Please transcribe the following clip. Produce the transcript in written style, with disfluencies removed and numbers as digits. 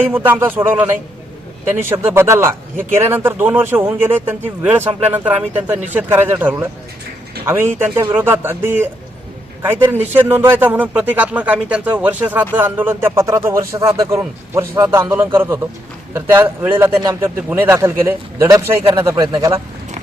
मुद्दा आमचा सोडवला नाही, त्यांनी शब्द बदलला. हे केल्यानंतर 2 वर्ष होऊन गेले. त्यांची वेळ संपल्यानंतर आम्ही त्यांचा निषेध करायचं ठरवलं. आम्ही त्यांच्या विरोधात अगदी काहीतरी निषेध नोंदवायचा म्हणून प्रतिकात्मक आम्ही त्यांचं वर्षश्राद्ध आंदोलन, त्या पत्राचं वर्षश्राद्ध करून वर्षश्राद्ध आंदोलन करत होतो. तर त्या वेळेला त्यांनी आमच्यावरती गुन्हे दाखल केले, दडपशाही करण्याचा प्रयत्न केला.